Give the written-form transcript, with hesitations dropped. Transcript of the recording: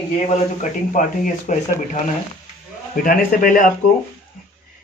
ये वाला जो कटिंग पार्ट है ये इसको ऐसा बिठाना है। बिठाने से पहले आपको